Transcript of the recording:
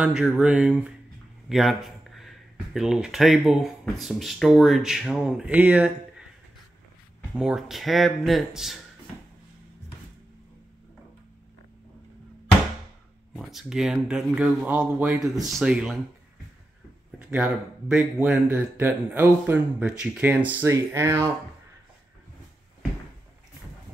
Laundry room. Got your little table with some storage on it. More cabinets. Once again, doesn't go all the way to the ceiling. It's got a big window, doesn't open, but you can see out.